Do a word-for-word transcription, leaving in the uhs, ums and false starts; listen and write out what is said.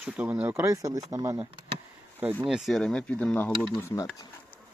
Що то вони окрисились на мене. Кажуть: "Ні, Сірий, ми підемо на голодну смерть".